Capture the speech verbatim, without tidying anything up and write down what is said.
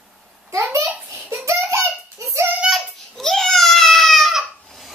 Done it! Done it! Done it! Yeah!